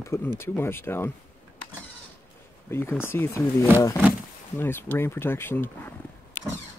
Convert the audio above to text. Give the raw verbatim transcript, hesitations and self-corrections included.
Putting too much down, but you can see through the uh, nice rain protection.